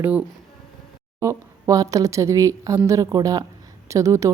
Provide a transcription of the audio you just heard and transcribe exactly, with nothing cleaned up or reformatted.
వార్తలు చదివి అందరూ కూడా చదువుతూ.